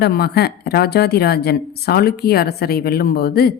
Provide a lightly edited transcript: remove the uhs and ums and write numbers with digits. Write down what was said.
மகன் ராஜாதிராஜன் சாளுக்கிய அரசரை வெல்லும்போது.